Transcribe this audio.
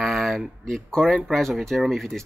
And the current price of Ethereum, if it is